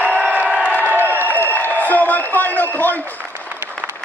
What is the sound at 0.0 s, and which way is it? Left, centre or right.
Crowd, right.